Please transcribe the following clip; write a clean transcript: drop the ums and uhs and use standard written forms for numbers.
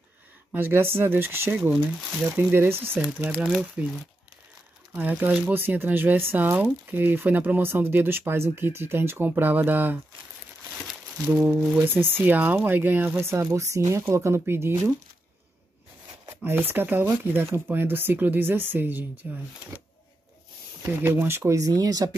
Mas graças a Deus que chegou, né? Já tem endereço certo, vai pra meu filho. Aí aquelas bolsinhas transversal, que foi na promoção do Dia dos Pais, um kit que a gente comprava do Essencial. Aí ganhava essa bolsinha, colocando o pedido. Aí esse catálogo aqui, da campanha do ciclo 16, gente. Olha. Peguei algumas coisinhas, já.